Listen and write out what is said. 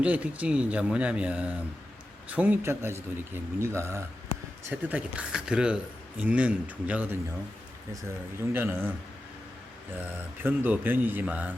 종자의 특징이 이제 뭐냐면 송잎자까지도 이렇게 무늬가 새뜻하게 다 들어 있는 종자거든요. 그래서 이 종자는 변도 변이지만.